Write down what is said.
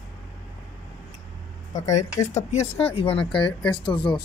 Va a caer esta pieza y van a caer estos dos.